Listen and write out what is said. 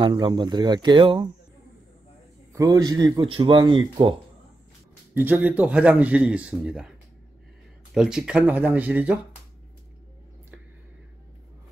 안으로 한번 들어갈게요. 거실이 있고 주방이 있고 이쪽에 또 화장실이 있습니다. 널찍한 화장실이죠.